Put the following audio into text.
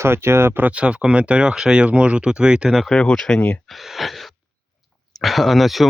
Про це в коментарях, чи я зможу тут вийти на кригу чи ні. А на цьому.